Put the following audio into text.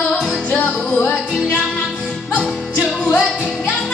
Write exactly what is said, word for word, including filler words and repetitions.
Mojo working, got my mojo working, got.